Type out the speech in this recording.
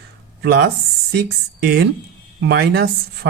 Plus 6n minus.